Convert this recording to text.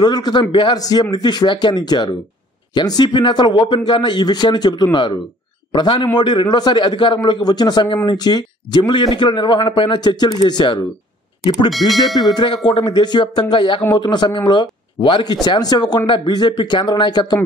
రోజుల క్రితం బీహార్ సీఎం నితీష్ వ్యాఖ్యానించారు. ఎన్సీపీ నేతలు ఓపెన్ గానే ఈ విషయాన్ని చెబుతున్నారు. ప్రధాని మోడీ రెండోసారి అధికారంలోకి వచ్చిన సమయం నుంచి జమిలి ఎన్నికల నిర్వహణపైన చర్చలు చేశారు. ఇప్పుడు బీజేపీ వ్యతిరేక కూటమి దేశవ్యాప్తంగా ఏకమవుతున్న సమయంలో వారికి ఛాన్స్ ఇవ్వకుండా బీజేపీ కేంద్ర నాయకత్వం